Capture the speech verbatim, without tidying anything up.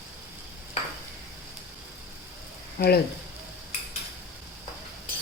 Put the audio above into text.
हळद.